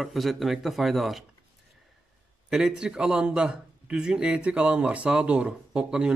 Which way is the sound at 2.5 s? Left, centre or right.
Centre.